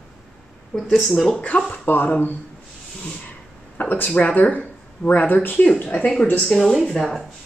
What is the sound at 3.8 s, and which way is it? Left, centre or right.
Speech, left.